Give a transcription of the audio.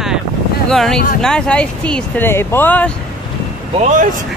We're going to need some nice iced teas today, boys. Boys?